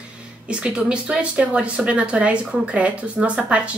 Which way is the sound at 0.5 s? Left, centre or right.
Centre.